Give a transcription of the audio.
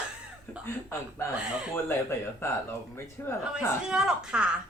ต่างๆ มาพูดเลยไสยศาสตร์เราไม่เชื่อหรอก เราไม่ ค่ะ เชื่อหรอกค่ะ